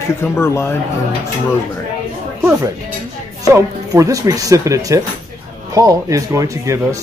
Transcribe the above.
Cucumber, lime, and some rosemary. Perfect. So, for this week's Sip and a Tip, Paul is going to give us